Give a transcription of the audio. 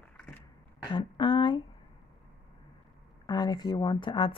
an eye, and if you want to add